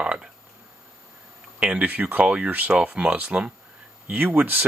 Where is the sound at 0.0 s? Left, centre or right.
Centre.